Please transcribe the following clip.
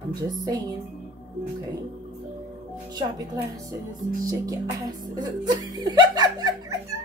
I'm just saying, okay? Drop your glasses, shake your asses.